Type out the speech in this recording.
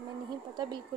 हमें नहीं पता बिल्कुल।